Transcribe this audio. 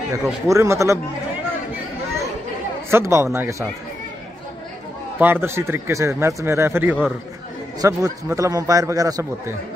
देखो पूरे मतलब सद्भावना के साथ पारदर्शी तरीके से मैच में रेफरी और सब कुछ मतलब अंपायर वगैरह सब होते हैं।